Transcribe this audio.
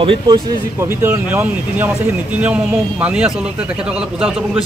Covid পৰিস্থিতি, যি ক'ভিডৰ নীতি নিয়ম আছে, সেই নীতি নিয়মসমূহ মানি আচলতে তেখেতসকলে পূজা উদযাপন কৰিছে।